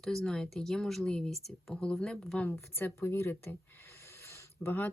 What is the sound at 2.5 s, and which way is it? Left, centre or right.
A woman's voice, left.